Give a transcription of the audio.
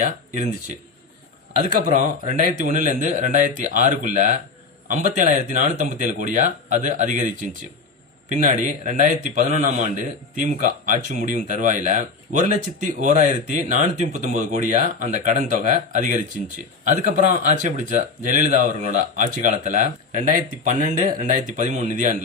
இருந்துச்சு. அதுக்கப்புறம் 2001லேருந்து 2006க்குள்ள 57,457 கோடியா அது அதிகரிச்சிருந்துச்சு. பின்னாடி 2011ஆம் ஆண்டு திமுக ஆட்சி முடியும் தருவாயில 1,01,439 கோடியா அந்த கடன் தொகை அதிகரிச்சிருந்துச்சு. அதுக்கப்புறம் ஆட்சியை பிடிச்ச ஜெயலலிதா அவர்களோட ஆட்சி காலத்துல 2012 2013 நிதியாண்டுல.